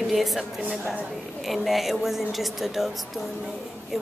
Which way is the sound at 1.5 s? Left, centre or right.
Centre.